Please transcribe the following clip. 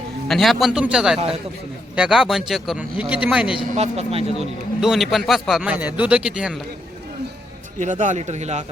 आणि ह्या पण तुमच्याच आहेत का? ह्या गाभण चेक करून. ही किती महिन्याची? 5-5 महिन्याच्या दोन्ही. दोन्ही पण 5-5 महिने. दूध किती ह्यांना? हिला 10 लिटर, हिला.